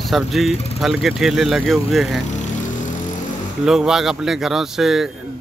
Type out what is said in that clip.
सब्जी फल के ठेले लगे हुए हैं। लोग बाग अपने घरों से।